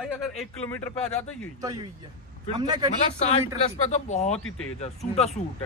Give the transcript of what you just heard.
भाई अगर 1 किलोमीटर पे आ जाता यही तो यही है। फिर हमने करी मतलब 60 प्लस पे तो बहुत ही तेज है, सूटा सूट है।